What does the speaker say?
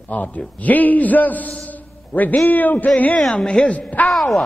Or do. Jesus revealed to him his power.